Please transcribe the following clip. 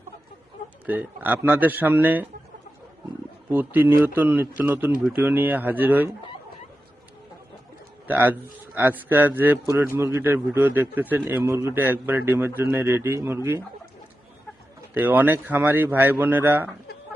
তো আপনাদের সামনে প্রতিনিয়ত নিত্য নতুন ভিডিও নিয়ে হাজির হই। তা আজকে যে পুলেট মুরগিটার ভিডিও দেখতেছেন, এই মুরগিটা একবারে ডিমের জন্য রেডি মুরগি। তো অনেক খামারি ভাই বোনেরা।